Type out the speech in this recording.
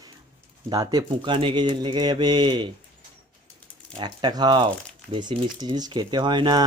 দাঁতে পোকা লেগে লেগে যাবে। একটা খাও, বেশি মিষ্টি জিনিস খেতে হয় না।